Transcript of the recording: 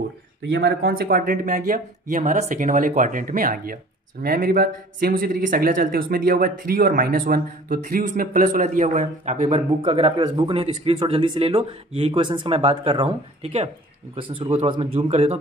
तो ये हमारा कौन से क्वाड्रेंट में आ गया, ये हमारा सेकंड वाले क्वाड्रेंट में आ गया। समझ में आया मेरी बात? सेम उसी तरीके से अगला चलते हैं, उसमें दिया हुआ है 3 और -1, तो 3 उसमें प्लस वाला दिया हुआ है। आप एक बार बुक, अगर आपके पास बुक नहीं है तो स्क्रीनशॉट जल्दी से ले लो, यही क्वेश्चन का मैं बात कर रहा हूँ, ठीक है। क्वेश्चन को थोड़ा सा मैं जूम कर देता हूँ।